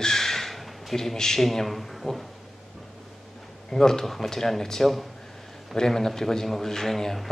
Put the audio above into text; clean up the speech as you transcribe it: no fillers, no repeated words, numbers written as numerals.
Перемещением мертвых материальных тел, временно приводимых в движение.